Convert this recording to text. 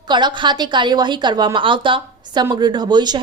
કડક હાથે કાર્યવાહી કરવામાં આવતા સમગ્ર ડભોઈ શહેર.